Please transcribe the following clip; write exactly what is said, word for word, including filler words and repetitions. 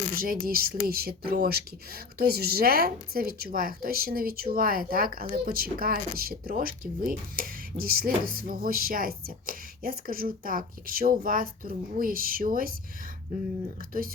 Вже дійшли ще трошки. Хтось вже це відчуває, хтось ще не відчуває, так? Але почекайте ще трошки, ви дійшли до свого щастя. Я скажу так, якщо вас турбує щось, хтось.